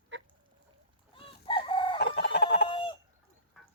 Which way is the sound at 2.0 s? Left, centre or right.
Left.